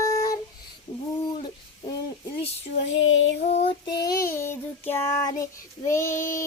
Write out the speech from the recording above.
गूढ विश्व हे होते धुक्याने.